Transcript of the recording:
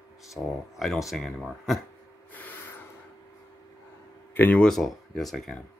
So I don't sing anymore. Can you whistle? Yes, I can.